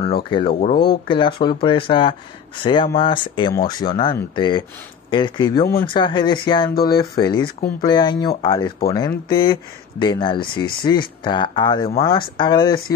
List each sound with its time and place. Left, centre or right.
0.0 s speech: left